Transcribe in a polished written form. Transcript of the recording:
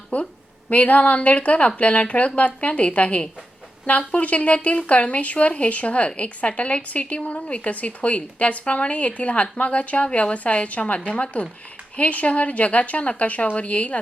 नागपूर. मेधा नांदेडकर आपल्याला ठळक बातम्या देत आहे. नागपूर जिल्ह्यातील कळमेश्वर हे शहर एक सॅटेलाइट सिटी म्हणून विकसित होईल. त्याचप्रमाणे येथील हातमागाच्या व्यवसायाच्या माध्यमातून हे शहर जगाच्या नकाशावर येईल.